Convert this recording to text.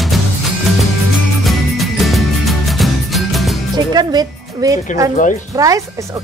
Chicken with Chicken with rice. Rice is.